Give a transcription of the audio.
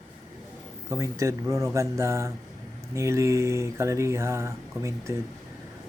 Commented Bruno Ganda, Nili Kalaliha, commented.